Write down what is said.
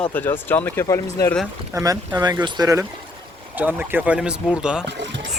Atacağız. Canlı kefalimiz nerede? Hemen hemen gösterelim. Canlı kefalimiz burada.